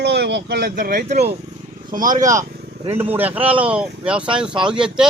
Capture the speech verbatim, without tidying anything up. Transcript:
ఒకళ్ళిద్దరు రైతులు సుమారుగా రెండు మూడు ఎకరాలు వ్యవసాయం సాగు చేస్తే.